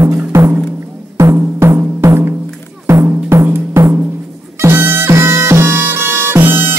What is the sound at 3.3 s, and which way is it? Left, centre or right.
Music, right.